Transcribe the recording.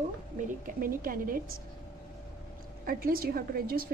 Many, many candidates, at least you have to reduce.